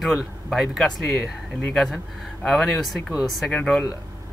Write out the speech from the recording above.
Role भाइ विकासले लिएका छन् भने उसैको सेकेन्ड रोल।